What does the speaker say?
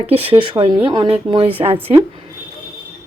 কি শেষ হয়নি, অনেক মরিচ আছে।